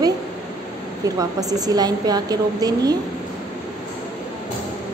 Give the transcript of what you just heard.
फिर वापस इसी लाइन पे आके रोक देनी है।